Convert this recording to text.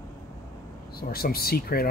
Or some secret.